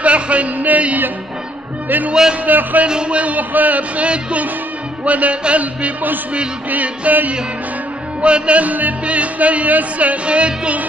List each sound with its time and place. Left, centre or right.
0.0 s a sound: right
0.6 s music: right
1.9 s music: right
2.9 s speech: right
6.7 s music: right
8.2 s speech: right